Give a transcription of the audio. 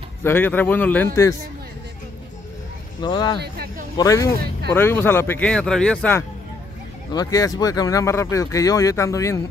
Se ve que trae buenos lentes. No, da. Por ahí vimos a la pequeña traviesa. Nomás que ella sí puede caminar más rápido que yo. Yo ando bien.